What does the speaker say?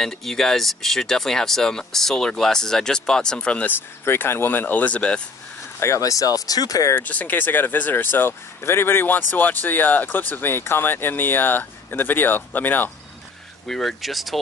And you guys should definitely have some solar glasses. I just bought some from this very kind woman, Elizabeth. I got myself two pair just in case I got a visitor. So if anybody wants to watch the eclipse with me, comment in the video. Let me know. We were just told.